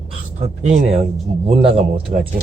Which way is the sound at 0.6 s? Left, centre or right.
Right.